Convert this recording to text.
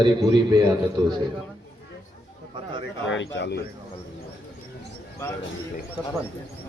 પૂરી બે હાથ હતો છે. ચાલુ.